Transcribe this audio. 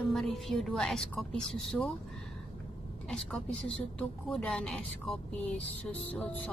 Mereview dua es kopi susu, es kopi susu Tuku dan es kopi susu.